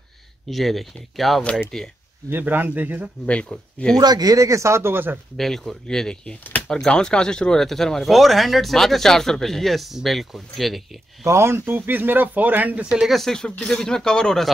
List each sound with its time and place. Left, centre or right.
0.5 s speech: centre
2.2 s speech: right
3.3 s speech: centre
3.9 s speech: right
5.4 s speech: centre
11.2 s speech: right
13.1 s speech: centre